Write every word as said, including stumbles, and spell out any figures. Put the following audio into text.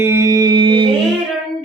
வேறுண்டு.